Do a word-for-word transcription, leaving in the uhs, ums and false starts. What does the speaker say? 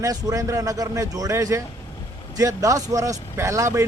અને સુરેન્દ્રનગરને જોડે છે, જે દસ વર્ષ પહેલાં બન્યો.